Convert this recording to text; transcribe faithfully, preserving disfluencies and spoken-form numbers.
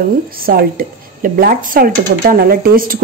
Salt, இல்லை black salt போட்டால் நல்லா டேஸ்ட்.